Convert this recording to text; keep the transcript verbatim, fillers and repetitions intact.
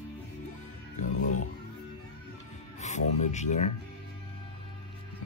Got a little foamage there.